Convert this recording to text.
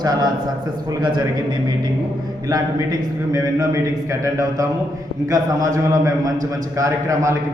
చాలా సక్సెస్ఫుల్గా జరిగింది ఈ మీటింగు. ఇలాంటి మీటింగ్స్కి మేము ఎన్నో మీటింగ్స్కి అటెండ్ అవుతాము. ఇంకా సమాజంలో మేము మంచి మంచి కార్యక్రమాలకి.